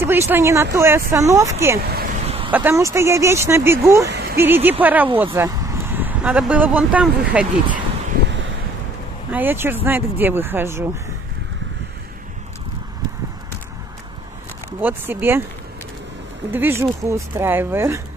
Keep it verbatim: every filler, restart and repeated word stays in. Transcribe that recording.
Вышла не на той остановке, потому что я вечно бегу впереди паровоза. Надо было вон там выходить. А я черт знает где выхожу. Вот себе движуху устраиваю.